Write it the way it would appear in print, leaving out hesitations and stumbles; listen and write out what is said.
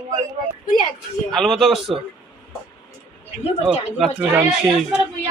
আলু ভাত করছো? ও, রাত্রে গান সেই।